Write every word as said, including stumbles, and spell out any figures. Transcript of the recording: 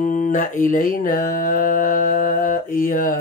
إلينا إيابهم.